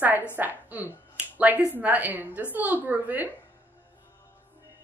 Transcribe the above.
Side to side. Like it's nothing. Just a little grooving.